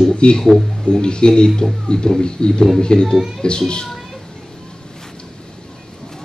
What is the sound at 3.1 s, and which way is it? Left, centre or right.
Speech, centre.